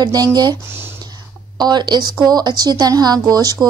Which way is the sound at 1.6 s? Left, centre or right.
Right.